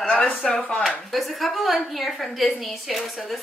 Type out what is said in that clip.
That was so fun. There's a couple in here from Disney too, so this